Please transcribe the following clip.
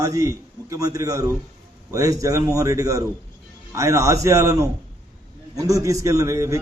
మాజీ ముఖ్యమంత్రి గారు వైఎస్ జగన్మోహన్ రెడ్డి గారు ఆయన ఆశయాలను ముందుకు తీసుకెళ్లిన.